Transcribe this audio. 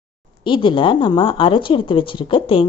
இதில் நம்ம அரைச்சி எடுத்து வச்சிருக்க தேங்காய்.